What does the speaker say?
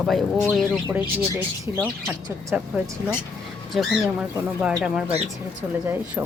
সবাই ও এর উপরে গিয়ে দেখছিল আর চুপচাপ হয়েছিল। যখনই আমার কোনো বার্ড আমার বাড়ি ছেড়ে চলে যায়, সব।